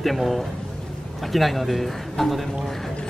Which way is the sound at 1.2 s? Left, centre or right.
Centre.